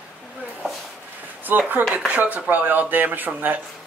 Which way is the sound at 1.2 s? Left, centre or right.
Right.